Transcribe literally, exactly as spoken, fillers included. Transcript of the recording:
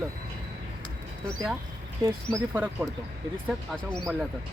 तर त्या टेस्टमध्ये फरक पडतो. हे दिसतात अशा उमलल्या तर.